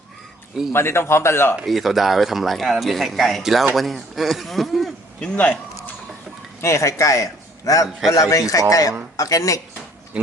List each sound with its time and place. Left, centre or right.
0.7 s a man's voice: left
1.6 s speech: centre
5.2 s speech: left
6.6 s a man's voice: left
8.7 s speech: left